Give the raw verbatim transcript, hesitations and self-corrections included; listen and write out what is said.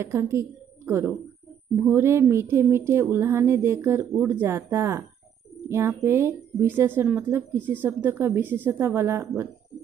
रेखांकित करो। भौरे मीठे मीठे उल्हाने देकर उड़ जाता। यहाँ पे विशेषण मतलब किसी शब्द का विशेषता वाला।